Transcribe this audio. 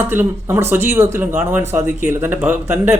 നമ്മുടെ സ്വജീവിതത്തിലും കാണുവാൻ സാധിക്കുകയില്ല. തന്റെ